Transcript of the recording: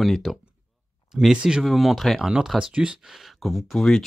Incognito. Mais ici, je vais vous montrer une autre astuce que vous pouvez.